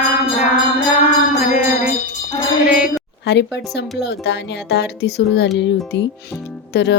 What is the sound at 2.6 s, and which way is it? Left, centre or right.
Speech, centre.